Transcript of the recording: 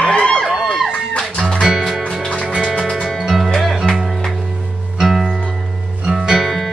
Yeah.